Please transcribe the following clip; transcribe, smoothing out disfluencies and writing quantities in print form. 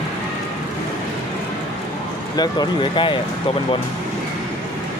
เลือกตัวที่อยู่ใกล้ๆตัวบนบน